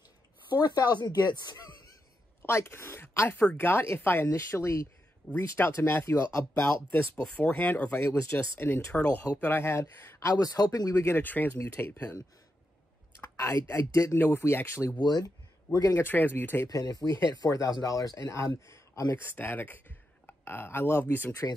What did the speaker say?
4,000 gets. Like, I forgot if I initially reached out to Matthew about this beforehand or if it was just an internal hope that I had. I was hoping we would get a Transmutate pin. I didn't know if we actually would. We're getting a Transmutate pin if we hit $4,000, and I'm ecstatic. I love me some